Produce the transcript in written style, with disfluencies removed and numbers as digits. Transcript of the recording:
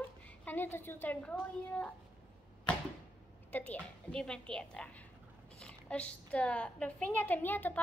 Tani do t'ju tregoj të tjerë, librin tjetër. Është Rrëfenjat e mia të.